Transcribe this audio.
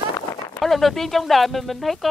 Lần đầu tiên trong đời mình thấy con.